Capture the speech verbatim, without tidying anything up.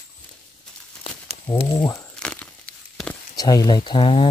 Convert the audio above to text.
โอ้ ใช่เลยครับ